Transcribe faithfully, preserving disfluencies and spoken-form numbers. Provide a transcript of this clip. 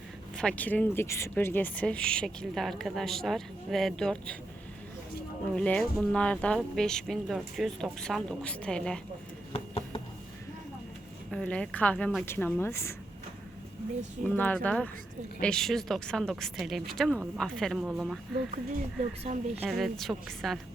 Fakirin dik süpürgesi şu şekilde arkadaşlar. V dört böyle, bunlar da beş bin dört yüz doksan dokuz T L. Öyle kahve makinamız. Bunlar da beş yüz doksan dokuz T L'ymiş değil mi oğlum? Aferin oğluma. dokuz yüz doksan beş. Evet, çok güzel.